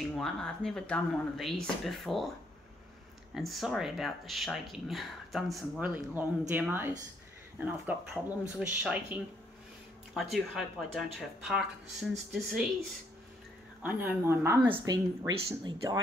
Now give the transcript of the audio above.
One. I've never done one of these before, and sorry about the shaking. I've done some really long demos and I've got problems with shaking. I do hope I don't have Parkinson's disease. I know my mum has been recently diagnosed.